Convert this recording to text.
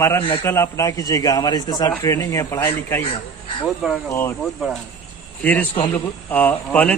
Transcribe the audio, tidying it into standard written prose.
हमारा नकल आप ना कीजिएगा, हमारे इसके साथ ट्रेनिंग है, पढ़ाई लिखाई है, बहुत बड़ा और बहुत बड़ा है। फिर इसको हम लोग पहले।